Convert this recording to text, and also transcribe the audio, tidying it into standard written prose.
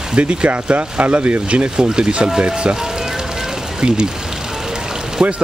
Dedicata alla Vergine Fonte di Salvezza. Quindi questa